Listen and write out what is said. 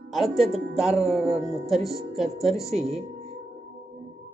ಅಳತೆದಾರರನ್ನು ತರಿಸಿ.